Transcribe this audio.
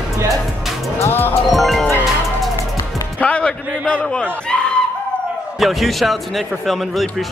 Yes. Oh. Kyler, give me another one. Yo, huge shout out to Nick for filming. Really appreciate